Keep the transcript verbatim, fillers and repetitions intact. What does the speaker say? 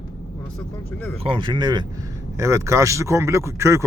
Orası komşunun evi. Komşunun evi. Evet, karşısı komple köy.